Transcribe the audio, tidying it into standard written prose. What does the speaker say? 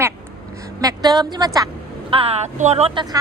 แม็กเดิมที่มาจาก ตัวรถนะคะ